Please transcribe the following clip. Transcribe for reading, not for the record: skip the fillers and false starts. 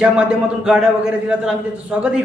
माध्यमातून गाड्या वगैरे दिल्या तर आम्ही त्याचं स्वागतही.